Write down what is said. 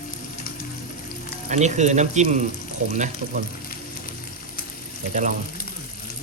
อันนี้คือน้ำจิ้มขมนะทุกคน เดี๋ยวจะลอง